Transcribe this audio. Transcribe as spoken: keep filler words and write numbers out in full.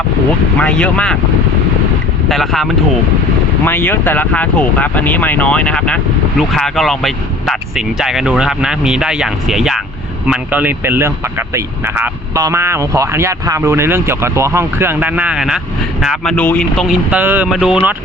โอ้ไมล์เยอะมาก แต่ราคามันถูก ไมล์เยอะแต่ราคาถูกครับ อันนี้ไมล์น้อยนะครับนะ ลูกค้าก็ลองไปตัดสินใจกันดูนะครับนะ มีได้อย่างเสียอย่าง มันก็เลยเป็นเรื่องปกตินะครับ ต่อมาผมขออนุญาตพามาดูในเรื่องเกี่ยวกับตัวห้องเครื่องด้านหน้ากันนะนะครับ มาดูอินตรงอินเตอร์ มาดูน็อต